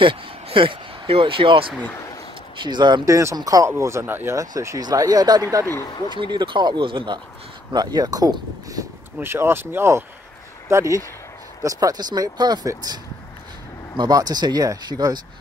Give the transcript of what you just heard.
Hear what she asked me. She's doing some cartwheels and that, yeah? So she's like, yeah, daddy, daddy, watch me do the cartwheels and that. I'm like, yeah, cool. And she asked me, oh, daddy, does practice make perfect? I'm about to say, yeah. She goes,